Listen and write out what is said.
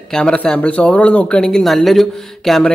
Camera samples overall നോക്കുകയാണെങ്കിൽ നല്ലൊരു camera.